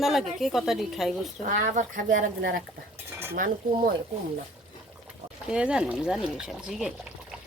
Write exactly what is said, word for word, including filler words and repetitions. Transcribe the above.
না লাগে কে কতটি খাই গোস্ত? আবার খাবি আর একদিন আর একটা মানুষ কম হয়, কম না। কে জানেন, জানি সব জিগাই।